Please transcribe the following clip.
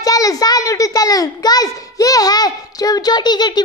Channel, San YouTube channel. Guys, ये है छोटी छोटी।